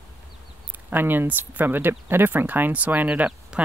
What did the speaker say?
onions from a different kind, so I ended up